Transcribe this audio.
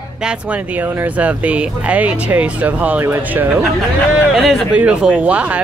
That's one of the owners of the A Taste of Hollywood show. And his beautiful wife.